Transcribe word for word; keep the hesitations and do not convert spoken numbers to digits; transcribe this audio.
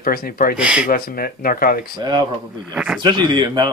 Person who probably does take lots of narcotics. Well, probably yes. Especially the amount.